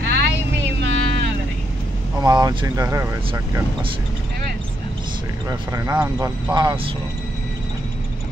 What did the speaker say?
Ay, mi madre. Vamos a dar un chin de reversa aquí al pasito. ¿Reversa? Sí, ve frenando al paso.